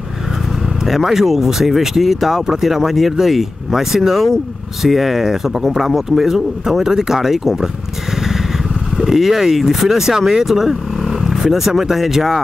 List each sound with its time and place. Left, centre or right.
0.8 s speech: centre
8.9 s speech: centre